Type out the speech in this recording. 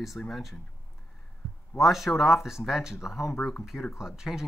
Previously mentioned. Woz showed off this invention to the Homebrew Computer Club, changing